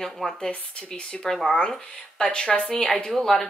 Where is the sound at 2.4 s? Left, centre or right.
Left.